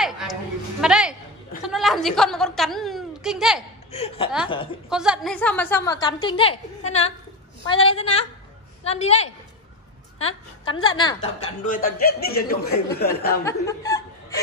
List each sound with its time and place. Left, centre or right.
0.0 s a sound: centre
3.9 s a woman's voice: left
4.8 s a woman's voice: centre
11.6 s speech: left
13.5 s speech: centre